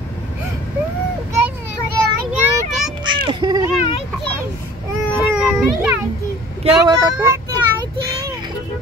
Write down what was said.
क्या हुआ काकू?